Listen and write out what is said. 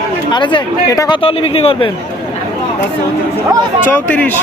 আরে যে এটা কত হলে বিক্রি করবেন? 34।